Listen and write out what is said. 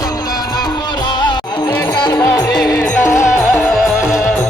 चंदनापुरा. कारभारीला.